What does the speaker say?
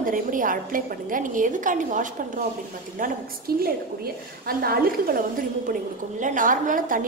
இந்த ரெமடியை அப்ளை பண்ணுங்கள். நீங்கள் எதுக்காண்டி வாஷ் பண்ணுறோம் அப்படின்னு பார்த்தீங்கன்னா, நமக்கு ஸ்கின்ல இருக்கக்கூடிய அந்த அழுக்குகளை வந்து ரிமூவ் பண்ணி கொடுக்கும். இல்லை நார்மலான தண்ணி.